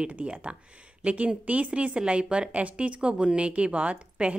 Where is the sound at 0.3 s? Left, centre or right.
Right.